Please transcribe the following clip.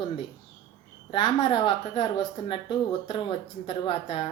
ఉంది. రామారావు అక్కగారు వస్తున్నట్టు ఉత్తరం వచ్చిన తరువాత.